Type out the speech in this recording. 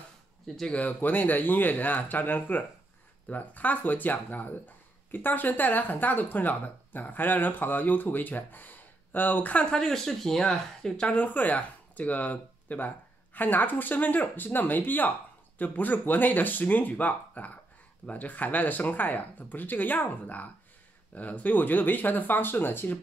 这个国内的音乐人啊，张振赫，对吧？他所讲的，给当事人带来很大的困扰的啊，还让人跑到 YouTube 维权。我看他这个视频啊，这个张振赫呀，这个对吧？还拿出身份证，那没必要，这不是国内的实名举报啊，对吧？这海外的生态呀，它不是这个样子的啊。所以我觉得维权的方式呢，其实。